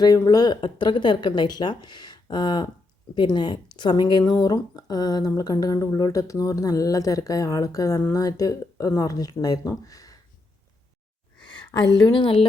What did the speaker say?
ചെയ്യുമ്പോൾ അത്രയ്ക്ക് തിരക്കുണ്ടായിട്ടില്ല. പിന്നെ സമയം കഴിയുന്നതോറും നമ്മൾ കണ്ട് കണ്ട് ഉള്ളിലോട്ട് എത്തുന്നതോറും നല്ല തിരക്കായി ആളൊക്കെ നന്നായിട്ട് നിറഞ്ഞിട്ടുണ്ടായിരുന്നു. അല്ലുവിന് നല്ല.